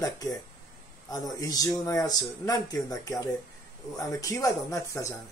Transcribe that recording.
だっけ、移住のやつ、なんて言うんだっけ、あれ、キーワードになってたじゃん。